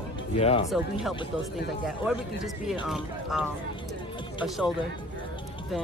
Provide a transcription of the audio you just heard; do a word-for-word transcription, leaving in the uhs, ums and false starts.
Yeah. So we help with those things like that. Or we can just be um, um, a shoulder.